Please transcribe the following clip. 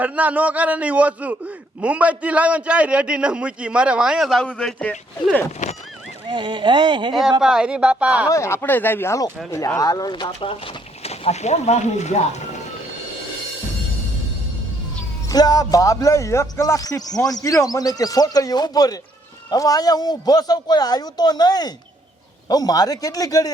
ઘરના નો કરે ને ઈ ઓછું. મુંબઈ થી લાવ્યો ને ચાય રેડી ન મૂકી, મારે વાંય જ આવવું જોઈએ. એ હેરી બાપા. હરી બાપા. હાલો, આપણે જ આવી, હાલો. એટલે હાલો ને બાપા. આ કેમ વાહી ગયા? એટલે આ બાબલે એક કલાકથી ફોન કર્યો મને કે છોકરીએ ઊભો રે. હવે અહીંયા હું ઊભો છું, કોઈ આવ્યું તો નહીં. હવે મારે કેટલી ઘડી?